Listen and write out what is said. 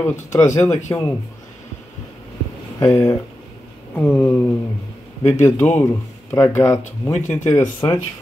Eu estou trazendo aqui um bebedouro para gato muito interessante.